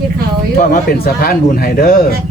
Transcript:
พ่อมาเป็นสะพานบุญให้เด้อ